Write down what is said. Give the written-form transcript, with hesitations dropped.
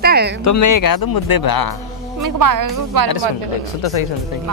है। तो मैं क्या तो मुद्दे पे, हाँ। मेरे को उस बारे में बात नहीं करनी। सुन तो सही, सुन तो सही।